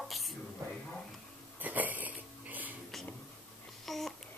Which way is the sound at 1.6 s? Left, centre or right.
Right.